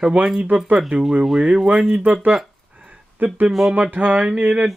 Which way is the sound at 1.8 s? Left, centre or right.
Right.